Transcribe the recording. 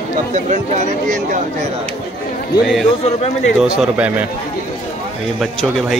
सबसे फ्रंट पे आना चाहिए इनका चेहरा। ये 200 रुपये में। 200 रुपये में। ये बच्चों के भाई।